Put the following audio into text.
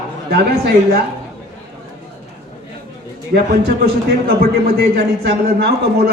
डाव्या साईडला या पंचक्रोशीतील कबड्डीमध्ये ज्यांनी चांगलं नाव कमवलं.